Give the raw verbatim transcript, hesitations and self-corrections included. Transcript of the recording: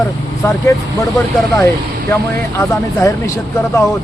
सारखेच बडबड करत आहे. त्यामुळे आज आम्ही जाहीर निषेध करत आहोत.